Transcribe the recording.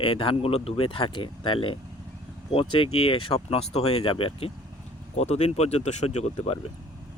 এই ধানগুলো ডুবে থাকে তাহলে পচে গিয়ে সব নষ্ট হয়ে যাবে আর কি। কতদিন পর্যন্ত সহ্য করতে পারবে?